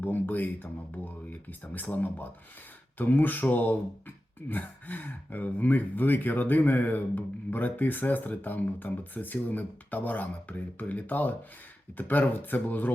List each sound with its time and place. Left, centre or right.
0.0 s speech: left